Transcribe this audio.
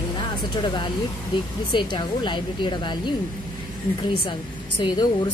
அசட்டோட value depreciate ஆகும், லைபிலிட்டியோட value increase ஆகும். So ஏதோ ஒரு